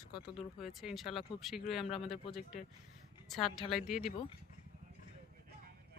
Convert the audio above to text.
কত দূর হয়েছে। ইনশাল্লাহ খুব শীঘ্রই আমরা আমাদের প্রজেক্টের ছাদ ঢালাই দিয়ে দিব।